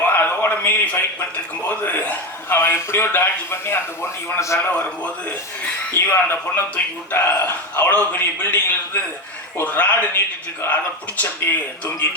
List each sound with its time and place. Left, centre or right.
0.0 s a sound: left
1.6 s a man's voice: left
4.7 s a man's voice: left